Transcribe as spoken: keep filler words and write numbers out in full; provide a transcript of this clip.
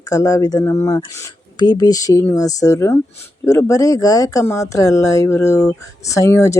ಕಲಾವಿದ ನಮ್ಮ P B Srinivas ಅವರು. ಇವರು ಬರೀ ಗಾಯಕ ಮಾತ್ರ ಅಲ್ಲ, ಇವರು ಸಂಯೋಜಕ.